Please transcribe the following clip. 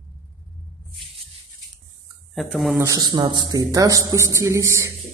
Это мы на 16-й этаж спустились.